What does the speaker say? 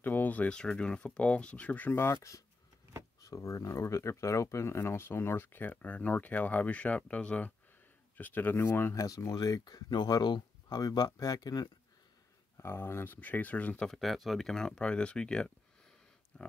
They started doing a football subscription box, so we're gonna rip that open. And also NorCal Hobby Shop just did a new one, has a mosaic no huddle hobby bot pack in it, and then some chasers and stuff like that. So that'll be coming out probably this week yet.